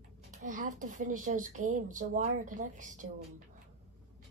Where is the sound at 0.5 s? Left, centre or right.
Right.